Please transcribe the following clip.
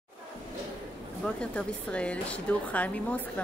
בוקר טוב ישראל, שידור חי ממוסקבה.